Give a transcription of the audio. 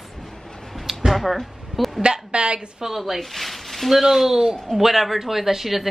For her. That bag is full of like little whatever toys that she doesn't